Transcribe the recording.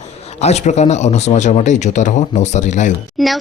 આ જ પ્રકારના અવનવા સમાચાર માટે જોતા રહો નવસારી લાઈવ.